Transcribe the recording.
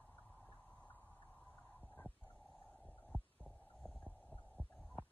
(no speech)